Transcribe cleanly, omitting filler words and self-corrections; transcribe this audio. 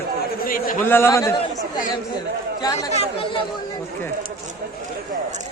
गुलालामध्ये. Okay.